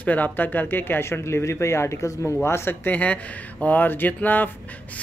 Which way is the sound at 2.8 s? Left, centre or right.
Left.